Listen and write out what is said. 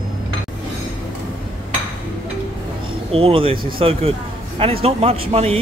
All of this is so good. And it's not much money